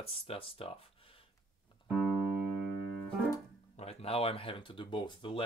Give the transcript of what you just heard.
That's tough. Right now I'm having to do both the